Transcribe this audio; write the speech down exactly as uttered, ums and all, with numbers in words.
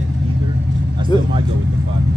Either. I still might go with the five.